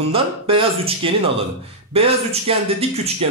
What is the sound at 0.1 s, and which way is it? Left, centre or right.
Speech, centre.